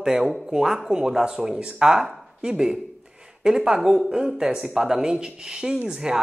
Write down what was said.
Hotel com acomodações A e B. Ele pagou antecipadamente X reais.